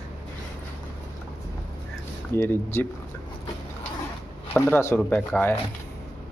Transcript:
ये रही जिप, 1500 रुपये का आया है।